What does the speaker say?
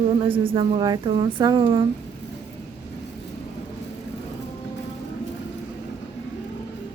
Özünüzdən müğayət olun. Sağ olun.